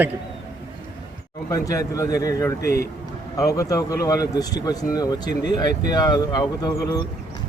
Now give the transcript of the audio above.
గ్రామ పంచాయతీలో జరిగినటువంటి అవకతవకలు వాళ్ళ దృష్టికి వచ్చింది. అయితే ఆ అవకతవకలు